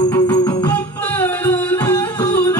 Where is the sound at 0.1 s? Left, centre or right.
Centre.